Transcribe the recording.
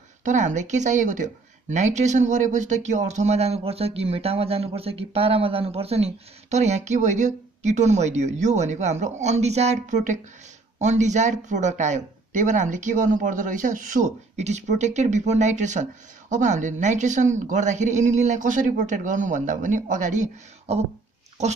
तर हामीलाई के चाहिएको थियो? नाइट्रेसन गरेपछि त कि अर्थोमा जानुपर्छ, कि मेटामा जानुपर्छ, कि पारामा जानुपर्छ नि। तर यहाँ के भइदियो? किटोन भइदियो। यो भनेको हाम्रो अनडिजायर्ड प्रोडक्ट आयो। त्यही भएर हामीले के गर्नु पर्दो रहेछ? So it is protected before nitration. अब हामीले नाइट्रेसन गर्दाखेरि एनिलिनलाई कसरी प्रोटेक्ट गर्नु भन्दा पनि अगाडि अब।